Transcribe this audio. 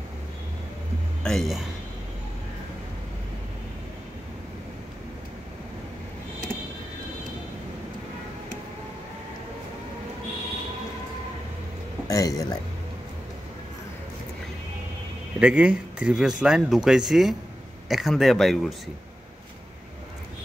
এই যে এই যে লাইন, এটা কি three phase line ঢুকাইছি, এখান থেকে বাইর করছি।